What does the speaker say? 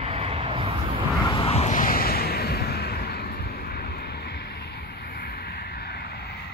(no speech)